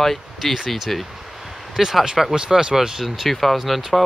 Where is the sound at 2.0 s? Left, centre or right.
Centre.